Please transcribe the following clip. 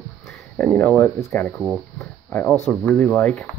And you know what? It's kind of cool. I also really like